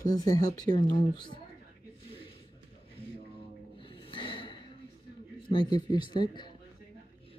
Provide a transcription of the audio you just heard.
Plus it helps your nose. Like if you're sick.